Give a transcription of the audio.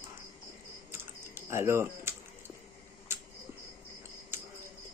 Aro.